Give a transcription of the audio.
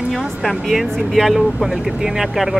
Años también sin diálogo con el que tiene a cargo.